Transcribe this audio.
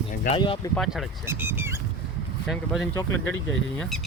ગાયો આપણી પાછળ જ છે, કેમ કે બધાને ચોકલેટ જડી જાય છે અહીંયા.